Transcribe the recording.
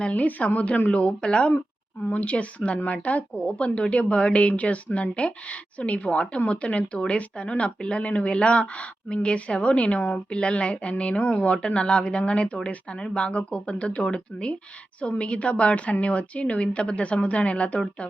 పిల్లల్ని సముద్రం లోపల ముంచేస్తుందన్నమాట. కోపంతో బర్డ్ ఏం చేస్తుందంటే, సో నీ వాటర్ మొత్తం నేను తోడేస్తాను, నా పిల్లల్ని నువ్వు ఎలా మింగేసావో నేను పిల్లల్ని నేను వాటర్ని అలా ఆ విధంగానే తోడేస్తానని బాగా కోపంతో తోడుతుంది. సో మిగతా బర్డ్స్ అన్నీ వచ్చి నువ్వు ఇంత పెద్ద సముద్రాన్ని ఎలా తోడుతావు?